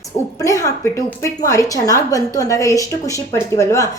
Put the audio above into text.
ಉಪ್ಪನ್ನೇ ಹಾಕ್ಬಿಟ್ಟು ಉಪ್ಪಿಟ್ಟು ಮಾಡಿ ಚೆನ್ನಾಗಿ ಬಂತು ಅಂದಾಗ ಎಷ್ಟು ಖುಷಿ ಪಡ್ತೀವಲ್ವ.